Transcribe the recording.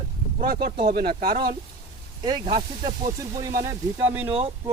ক্রয় করতে হবে না, কারণ এই ঘাসটিতে প্রচুর পরিমাণে ভিটামিন ও